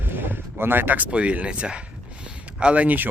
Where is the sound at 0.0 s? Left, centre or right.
Right.